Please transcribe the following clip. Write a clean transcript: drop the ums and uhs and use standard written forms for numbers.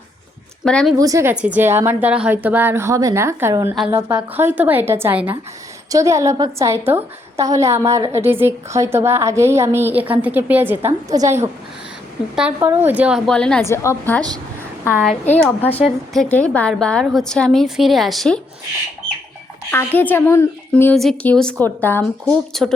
মানে আমি বুঝে গেছি যে আমার দ্বারা হয়তোবা আর হবে না, কারণ আল্লাহ পাক হয়তোবা এটা চায় না। যদি আল্লাহ পাক চাইতো তাহলে আমার রিজিক হয়তোবা আগেই আমি এখান থেকে পেয়ে যেতাম। তো যাই হোক, তারপরও ওই যে বলে না যে অভ্যাস, আর এই অভ্যাসের থেকেই বারবার হচ্ছে আমি ফিরে আসি। আগে যেমন মিউজিক ইউজ করতাম, খুব ছোট।